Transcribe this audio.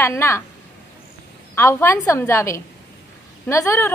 त्यांना आव्हान समजावे. नजर.